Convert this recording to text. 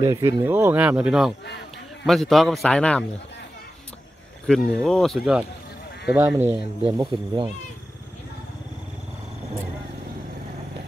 เดือนขึ้นนี่โอ้งามนะพี่น้อง มันสิต่อกับสายน้ำนี่ ขึ้นนี่โอ้สุดยอด แต่ว่ามันนี่เดือนบ่ขึ้นพี่น้อง